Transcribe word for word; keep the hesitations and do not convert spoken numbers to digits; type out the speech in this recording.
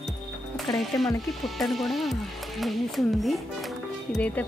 అక్కడైతే మనకి పుట్టలు కూడా వెలిసి ఉంది. ఇదైతే.